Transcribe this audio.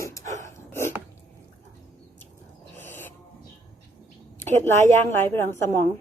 เฮ็ดหลายอย่างหลายพี่น้องสมอง